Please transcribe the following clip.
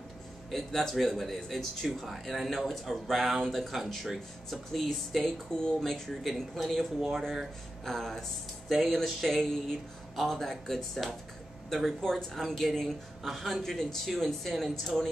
That's really what it is. It's too hot. And I know it's around the country. So please stay cool. Make sure you're getting plenty of water. Stay in the shade. All that good stuff. The reports I'm getting, 102 in San Antonio.